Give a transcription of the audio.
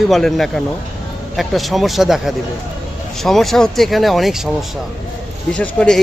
বলেন না কেন, একটা সমস্যা দেখা দিবে। সমস্যা হচ্ছে এখানে অনেক সমস্যা, বিশেষ করে।